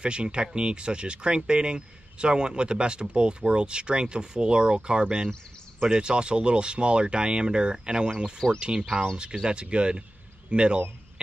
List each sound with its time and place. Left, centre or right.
0.0 s speech: right
8.4 s speech: left
9.1 s speech: right